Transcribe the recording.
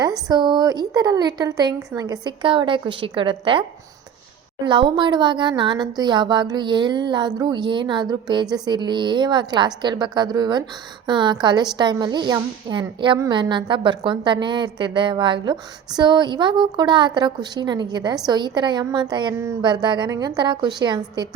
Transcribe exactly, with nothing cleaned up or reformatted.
So ಈ ಥರ little things ನನಗೆ ಸಿಕ್ಕಾಪಟ್ಟೆ ಖುಷಿ ಕೊಡುತ್ತೆ. ಲವ್ ಮಾಡುವಾಗ ನಾನಂತೂ ಯಾವಾಗಲೂ ಎಲ್ಲಾದರೂ ಏನಾದರೂ ಪೇಜಸ್ ಇರಲಿ, ಯಾವಾಗ ಕ್ಲಾಸ್ ಕೇಳಬೇಕಾದ್ರೂ ಇವನ್ ಕಾಲೇಜ್ ಟೈಮಲ್ಲಿ M N M N ಅಂತ ಬರ್ಕೊತಾನೇ ಇರ್ತಿದ್ದೆ ಯಾವಾಗಲೂ. ಸೊ ಇವಾಗೂ ಕೂಡ ಆ ಥರ ಖುಷಿ ನನಗಿದೆ. ಸೊ ಈ ಥರ ಎಮ್ ಅಂತ ಎನ್ ಬರೆದಾಗ ನನಗೆ ಒಂಥರ ಖುಷಿ ಅನಿಸ್ತಿತ್ತು.